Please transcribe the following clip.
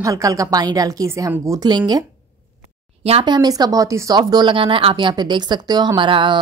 हल्का हल्का पानी डाल के इसे हम गूंथ लेंगे। यहाँ पे हमें इसका बहुत ही सॉफ्ट डो लगाना है। आप यहाँ पे देख सकते हो हमारा